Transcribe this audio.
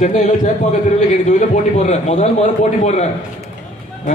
சென்னையில சேப்பாக்க திருவல்லிக்கேணி தொகுதியில போட்டி போடுறேன். முதல் முதல்ல போட்டி போடுறேன்.